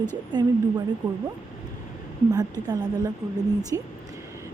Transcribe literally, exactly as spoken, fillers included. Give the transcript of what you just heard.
তাই আমি দুবারে করব। ভাতটাকে আলাদা আলাদা করে নিয়েছি।